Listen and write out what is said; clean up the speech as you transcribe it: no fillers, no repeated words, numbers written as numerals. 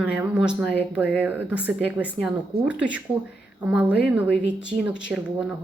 Можна якби носити як весняну курточку, малиновий відтінок червоного.